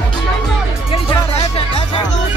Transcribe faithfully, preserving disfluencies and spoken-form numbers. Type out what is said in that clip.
کیہڑی سائیڈ؟